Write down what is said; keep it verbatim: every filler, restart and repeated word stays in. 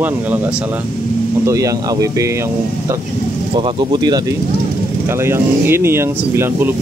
Kalau nggak salah untuk yang A W P yang truk Kovago putih tadi. Kalau yang ini yang sembilan puluh.